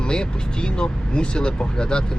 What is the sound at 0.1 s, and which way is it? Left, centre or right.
Speech, left.